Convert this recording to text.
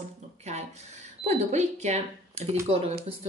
Ok? Poi dopodiché vi ricordo che questo